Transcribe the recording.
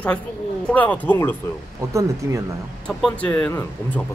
잘 쓰고 코로나가 두 번 걸렸어요. 어떤 느낌이었나요? 첫 번째는 엄청 아팠어요.